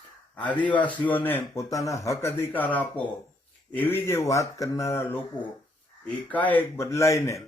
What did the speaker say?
આદિવાસીઓને પોતાના હક અધિકાર આપો એવી જે વાત કરનારા લોકો એકાએક બદલાઈને.